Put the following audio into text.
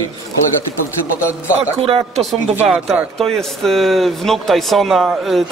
Kolega, ty dwa, tak? Akurat to są dwa, tak. To jest wnuk Tysona.